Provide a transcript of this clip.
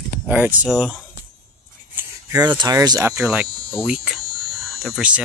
Alright, so here are the tires after like a week. The Verseil